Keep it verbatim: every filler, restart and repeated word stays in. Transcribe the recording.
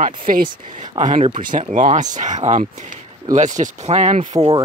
Face a hundred percent loss. Um, let's just plan for